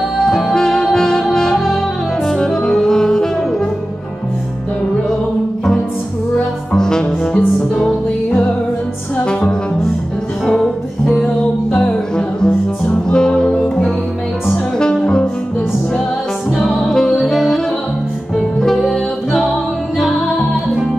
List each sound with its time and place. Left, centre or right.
0.2 s music: centre
2.2 s saxophone: centre
6.8 s music: centre
9.2 s music: centre
10.4 s music: centre
11.7 s music: centre
14.8 s music: centre
16.8 s music: centre
18.6 s music: centre
20.0 s music: centre